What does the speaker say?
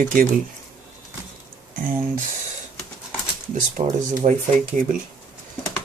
Cable, and this part is the Wi-Fi cable.